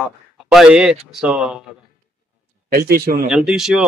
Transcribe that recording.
అబ్బాయి so health issue.